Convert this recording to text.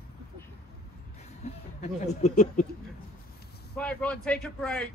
Right, everyone, take a break.